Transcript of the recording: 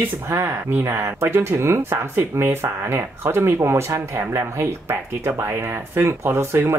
25 มีนาไปจนถึง 30 เมษาเนี่ยเขาจะมีโปรโมชั่นแถมแรมให้อีก8 GB นะฮะซึ่งพอเราซื้อมา